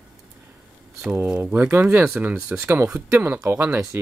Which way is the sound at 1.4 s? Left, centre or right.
Right.